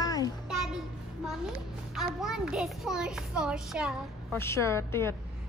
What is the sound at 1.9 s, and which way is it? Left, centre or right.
A child's voice, centre.